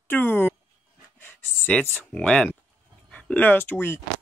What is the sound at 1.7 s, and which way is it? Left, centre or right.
Speech, left.